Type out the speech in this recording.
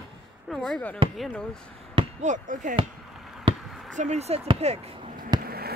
I'm not worried about no handles. Look, okay. Somebody sets a pick.